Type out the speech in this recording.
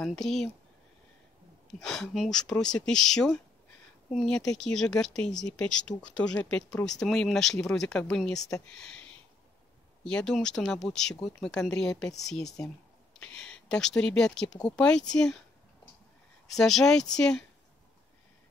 Андрею. Муж просит еще. У меня такие же гортензии, 5 штук, тоже опять просит. Мы им нашли вроде как бы место. Я думаю, что на будущий год мы к Андрею опять съездим. Так что, ребятки, покупайте, сажайте.